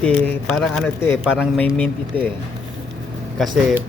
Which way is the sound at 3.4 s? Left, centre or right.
Centre.